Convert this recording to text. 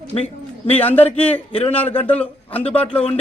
మీ అందరికీ 24 గంటలు అందుబాటులో ఉండి.